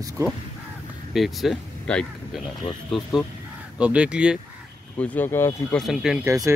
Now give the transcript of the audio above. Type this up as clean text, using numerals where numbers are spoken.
इसको पेग से टाइट कर देना है बस दोस्तों। तो अब देख लिए क्वेचुआ का 3% टेंट कैसे।